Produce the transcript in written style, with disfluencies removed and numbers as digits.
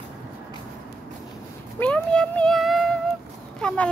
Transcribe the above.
เมียวเมียวเมียว ทำอะไร